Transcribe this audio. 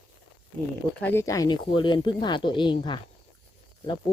นี่ลดค่าใช้จ่ายในครัวเรือนพึ่งพาตัวเองค่ะ เราปลูก